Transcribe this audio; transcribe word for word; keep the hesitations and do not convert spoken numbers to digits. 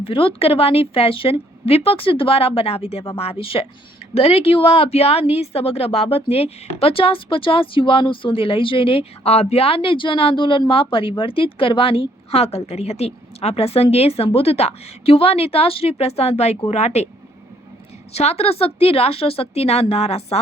વિરોધ કરવાની ફેશન વિપક્ષ દ્વારા બનાવી દેવામાં આવી છે. દરેક યુવા અભિયાનની સમગ્ર બાબતને પચાસ પચાસ યુવાનો સુધી લઈ જઈને આ અભિયાનને જન આંદોલનમાં પરિવર્તિત કરવાની હાકલ કરી હતી. આ પ્રસંગે સંબોધતા યુવા નેતા શ્રી પ્રશાંતભાઈ કોરાટે છાત્ર શક્તિ, રાષ્ટ્ર શક્તિના નારા સાથે.